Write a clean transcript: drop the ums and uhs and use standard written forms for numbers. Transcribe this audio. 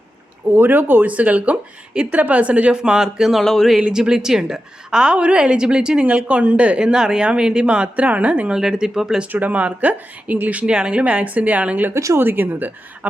ഓരോ കോഴ്സുകൾക്കും ഇത്ര percentage of mark എന്നുള്ള ഒരു എലിജിബിലിറ്റി ഉണ്ട്. ആ ഒരു എലിജിബിലിറ്റി നിങ്ങൾക്കുണ്ട് എന്ന് അറിയാൻ വേണ്ടി മാത്രമാണ് നിങ്ങളുടെ അടുത്ത് ഇപ്പോൾ പ്ലസ് ടുയുടെ മാർക്ക് ഇംഗ്ലീഷിന്റെ ആണെങ്കിലും മാത്സിന്റെ ആണെങ്കിലും ഒക്കെ ചോദിക്കുന്നത്.